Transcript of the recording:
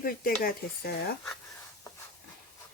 때가 됐어요.